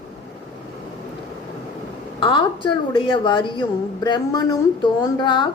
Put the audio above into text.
ஆற்றலுடைய வரியும் பிரம்மனும் தோன்றா.